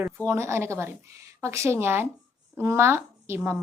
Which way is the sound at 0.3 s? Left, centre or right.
Right.